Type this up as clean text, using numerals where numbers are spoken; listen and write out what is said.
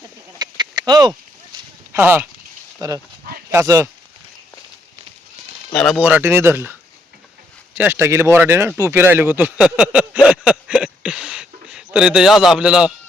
हो, हा हा. तर हे असं मला बोराटीने धरलं, चेष्टा केली बोराटीने, टोपी राहिली होतो. तर इथं याच आपल्याला.